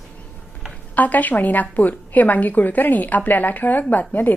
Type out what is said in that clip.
आकाशवाणी नागपूर, हेमांगी कुलकर्णी आपल्याला ठळक बातम्या देत.